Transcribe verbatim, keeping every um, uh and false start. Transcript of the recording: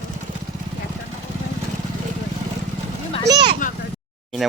લે.